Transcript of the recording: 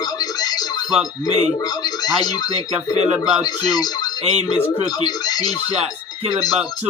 Fuck me. How you think I feel about you? Aim is crooked. 3 shots, kill about 2.